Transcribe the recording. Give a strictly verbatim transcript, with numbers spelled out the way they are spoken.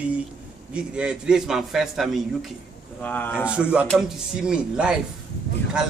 Uh, today is my first time in U K. Wow. And so you are coming to see me live in Cali.